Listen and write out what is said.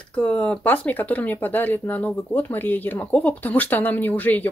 К пасме, которую мне подарит на Новый год Мария Ермакова, потому что она мне уже ее